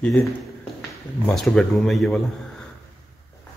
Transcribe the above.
ये master bedroom है ये वाला।